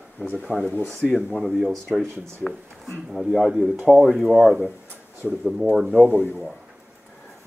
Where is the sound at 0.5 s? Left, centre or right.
Centre.